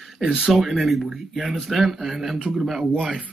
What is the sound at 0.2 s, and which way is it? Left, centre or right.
Speech, right.